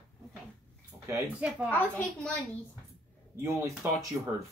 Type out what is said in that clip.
Okay. Okay? I'll take money. You only thought you heard.